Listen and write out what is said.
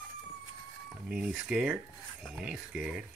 I mean, he's scared? He ain't scared.